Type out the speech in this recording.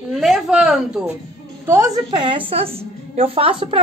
Levando 12 peças, eu faço pra